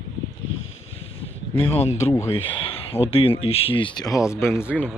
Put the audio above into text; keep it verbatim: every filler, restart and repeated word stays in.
Міган другий, один і шість газ, бензин.